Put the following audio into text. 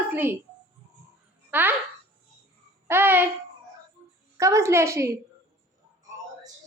बसली? हा, ऐ, का बसली अशी?